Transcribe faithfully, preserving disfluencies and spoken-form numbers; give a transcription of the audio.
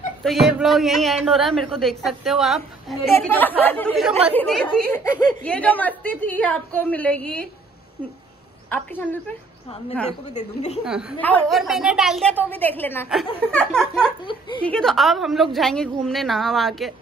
तो ये व्लॉग यहीं एंड हो रहा है, मेरे को देख सकते हो आप। इनकी जो फालतू की जो मस्ती थी, ये जो मस्ती थी, ये आपको मिलेगी आपके चैनल पे। हाँ, मैं तेरे को भी दे दूंगी। हाँ, और मैंने डाल दिया तो भी देख लेना। ठीक है, तो अब हम लोग जाएंगे घूमने नहा वहा के।